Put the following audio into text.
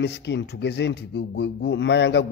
Skin, tugeze nti Mayanga.